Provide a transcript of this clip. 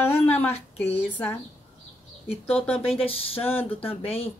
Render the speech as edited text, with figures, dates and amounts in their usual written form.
Ana Marquesa. E tô também deixando também.